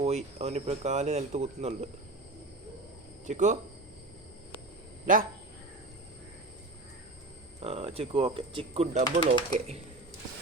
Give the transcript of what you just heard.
പോയി. അവനിപ്പോൾ കാല് നിലത്ത് കുത്തുന്നുണ്ട്. ചിക്കു ഡാ. ആ Chikku okay, Chikku double okay.